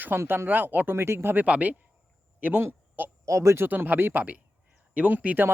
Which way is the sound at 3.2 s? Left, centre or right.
Right.